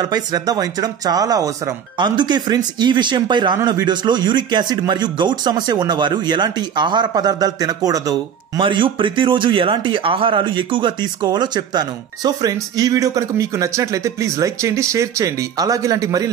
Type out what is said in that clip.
పై శ్రద్ధ వహించడం చాలా అవసరం. అందుకే ఫ్రెండ్స్, ఈ విషయంపై రానున్న వీడియోస్ లో యూరిక్ యాసిడ్ మరియు గౌట్ సమస్య ఉన్నవారు ఎలాంటి ఆహార పదార్థాలు తినకూడదు మరియు ప్రతిరోజు ఎలాంటి ఆహారాలు ఎక్కువగా తీసుకోవాలో చెప్తాను. సో ఫ్రెండ్స్, ఈ వీడియో కనుక మీకు నచ్చినట్లయితే ప్లీజ్ లైక్ చేయండి, షేర్ చేయండి. అలాగే ఇలాంటి మరి